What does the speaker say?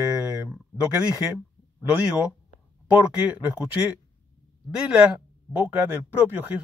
Lo que dije, lo digo porque lo escuché de la boca del propio jefe.